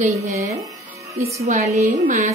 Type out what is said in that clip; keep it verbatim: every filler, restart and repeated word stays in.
गई है। इस वाले मांस।